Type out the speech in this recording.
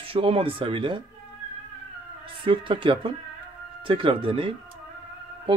Şey olmadıysa bile sök tak yapın. Tekrar deneyin.